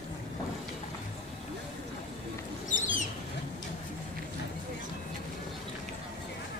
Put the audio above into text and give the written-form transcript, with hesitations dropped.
(no speech)